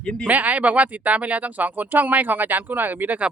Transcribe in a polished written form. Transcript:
ยินดี แม่ไอ้บอกว่าติดตามไปแล้วทั้งสองคนช่องไม้ของอาจารย์คุณน้อยกับมีด้วยครับ